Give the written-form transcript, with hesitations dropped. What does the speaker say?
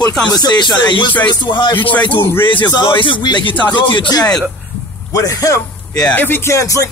Conversation, and you try to raise your voice like you're talking to your child. With him, yeah. If he can't drink.